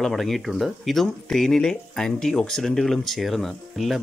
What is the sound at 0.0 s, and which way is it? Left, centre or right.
Speech, centre.